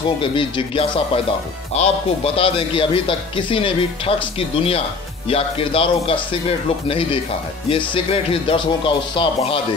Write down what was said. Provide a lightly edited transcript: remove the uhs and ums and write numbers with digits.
के बीच जिज्ञासा पैदा हो। आपको बता दें कि अभी तक किसी ने भी ठग्स की दुनिया या किरदारों का सीक्रेट लुक नहीं देखा है। ये सीक्रेट ही दर्शकों का उत्साह बढ़ा देगा।